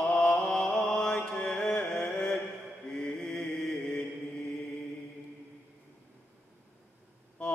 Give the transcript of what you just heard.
In me.